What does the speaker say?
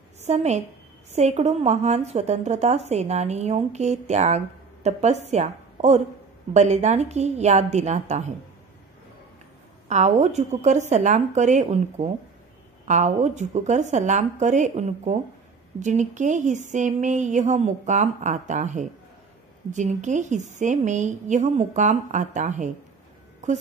समेत सैकड़ों महान स्वतंत्रता सेनानियों के त्याग, तपस्या और बलिदान की याद दिलाता है। आओ झुककर सलाम करे उनको, आओ झुककर सलाम करे उनको, जिनके हिस्से में यह मुकाम आता है, जिनके हिस्से में यह मुकाम आता है।